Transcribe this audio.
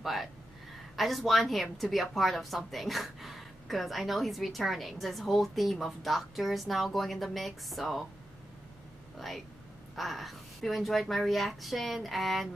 But I just want him to be a part of something because I know he's returning. This whole theme of doctors now going in the mix, so like, if you enjoyed my reaction and